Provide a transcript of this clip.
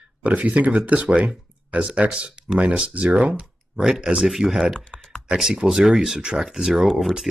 But if you think of it this way, as x minus 0, right, as if you had x equals 0, you subtract the 0 over to the